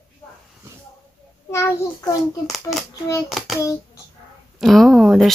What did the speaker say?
Now he's going to put lipstick. Oh, there's